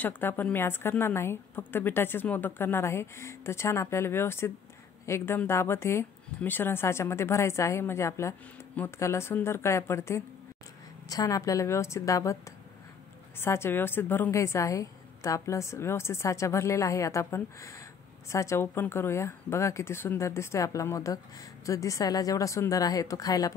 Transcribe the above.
शकता, पण मी आज करणार नाही, फक्त बिटाचेच मोदक करणार आहे. तर छान आपल्याला व्यवस्थित एकदम दाबत हे मिश्रण साच्यामध्ये भरायचं आहे, म्हणजे आपल्या मोदकाला सुंदर कळ्या पडतील. छान आपल्याला व्यवस्थित दाबत साचा व्यवस्थित भरून घ्यायचा आहे. तर आपला व्यवस्थित साचा भरलेला आहे. आता आपण साचा ओपन करूया. बघा किती सुंदर दिसतोय आपला मोदक. जो दिसायला जेवढा सुंदर आहे तो खायला.